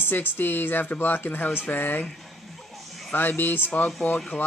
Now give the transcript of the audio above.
60s after blocking the House Fang. 5B, Spark Bolt,